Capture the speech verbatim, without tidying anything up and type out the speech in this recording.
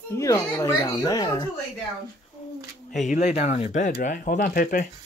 You don't lay down there. To lay down? Hey, you lay down on your bed, right? Hold on, Pepe.